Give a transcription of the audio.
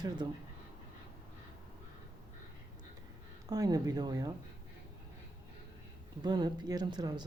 Aynı bloğa banıp yarım trabzan.